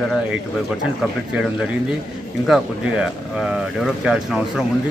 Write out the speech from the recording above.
85% complete చేయడం జరిగింది. ఇంకా కొద్దిగా డెవలప్ చేయాల్సిన అవసరం ఉంది.